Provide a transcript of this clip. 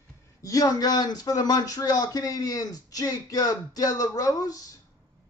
Young Guns for the Montreal Canadiens, Jacob de la Rose.